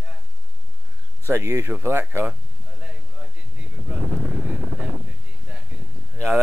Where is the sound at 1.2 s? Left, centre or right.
Right.